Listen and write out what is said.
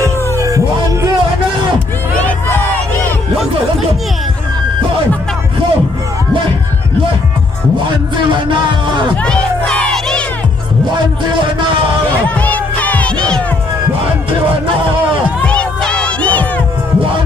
1 0 now. Let's go, let's go. 5, 4, 1, 1, 1 0 now. 1 0 now. 1 0 now.